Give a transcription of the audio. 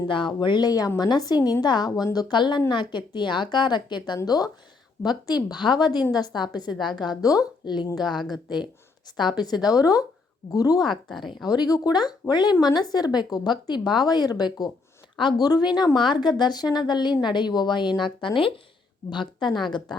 ಒಳ್ಳೆಯ ಮನಸ್ಸಿನಿಂದ ಒಂದು ಕಲ್ಲನ್ನು ಕೆತ್ತಿ ಆಕಾರಕ್ಕೆ ತಂದು ಭಕ್ತಿ ಭಾವದಿಂದ ಸ್ಥಾಪಿಸಿದಾಗ ಅದು ಲಿಂಗ ಆಗುತ್ತೆ. ಸ್ಥಾಪಿಸಿದವರು ಗುರು ಆಗ್ತಾರೆ. ಅವರಿಗೂ ಕೂಡ ಒಳ್ಳೆಯ ಮನಸ್ಸಿರಬೇಕು, ಭಕ್ತಿ ಭಾವ ಇರಬೇಕು. ಆ ಗುರುವಿನ ಮಾರ್ಗದರ್ಶನದಲ್ಲಿ ನಡೆಯುವವ ಏನಾಗ್ತಾನೆ? ಭಕ್ತನಾಗುತ್ತಾನೆ.